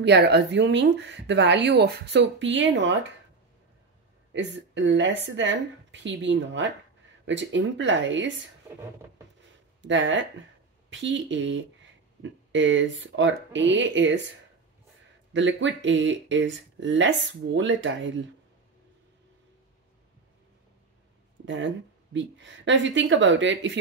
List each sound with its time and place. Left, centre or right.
0.0 s speech: right
4.3 s speech: right
9.8 s speech: right
15.3 s speech: right
21.5 s speech: right